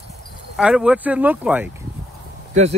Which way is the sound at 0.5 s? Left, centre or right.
Centre.